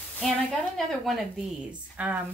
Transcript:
And I got another one of these.